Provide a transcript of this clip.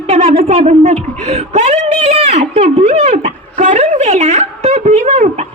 बाबासाहेब आंबेडकर. करून गेला तो भीम होता, करून गेला तो भीम होता.